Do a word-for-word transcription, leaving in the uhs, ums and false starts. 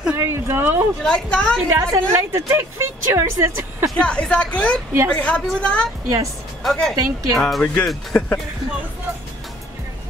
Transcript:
There you go. You like that? He doesn't like to take pictures. That's why. Yeah, is that good? Yes. Are you happy with that? Yes. Okay. Thank you. Uh, we're good. You're gonna close the